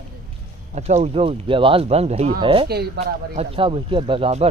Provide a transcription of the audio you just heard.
अच्छा, वो जो दीवार बन रही है, उसके बराबर। अच्छा, उसके बराबर।